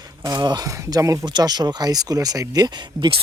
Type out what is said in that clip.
জামালপুর 4 সড়ক হাই স্কুলের সাইড দিয়ে ব্রিক্স।